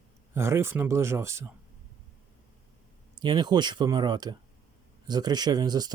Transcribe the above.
Гриф наближався. "Я не хочу помирати", – закричав він.